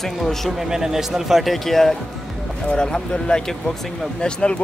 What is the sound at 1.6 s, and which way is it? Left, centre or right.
Speech, centre.